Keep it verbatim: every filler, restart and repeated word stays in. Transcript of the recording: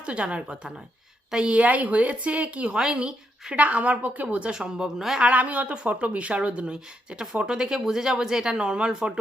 তো জানার কথা নয়। তাই এআই হয়েছে কি হয়নি সেটা আমার পক্ষে বোঝা সম্ভব নয়। আর আমি অত ফটো বিশারদ নই যেটা ফটো দেখে বুঝে যাবো যে এটা নর্মাল ফটো।